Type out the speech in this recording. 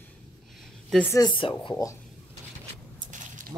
This is so cool.